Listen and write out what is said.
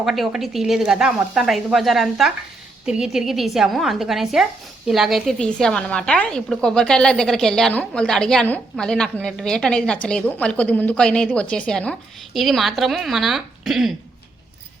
ఒకటి ఒకటి తీయలేదు కదా, మొత్తం రైతు బజార్ అంతా తిరిగి తిరిగి తీసాము. అందుకనేసి ఇలాగైతే తీసామన్నమాట. ఇప్పుడు కొబ్బరికాయల దగ్గరికి వెళ్ళాను, మళ్ళీ అడిగాను, మళ్ళీ నాకు రేట్ అనేది నచ్చలేదు. మళ్ళీ కొద్ది ముందుకు అనేది వచ్చేసాను. ఇది మాత్రము మన.